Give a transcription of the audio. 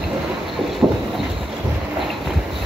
(no speech)